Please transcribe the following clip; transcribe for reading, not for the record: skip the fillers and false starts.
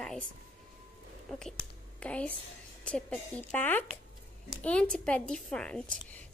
Guys. Okay, guys, tip at the back and tip at the front.